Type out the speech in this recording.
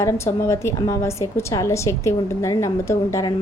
సోమవతి అమావాస్యకు చాలా శక్తి ఉంటుందని నమ్ముతూ ఉంటారన్నమాట.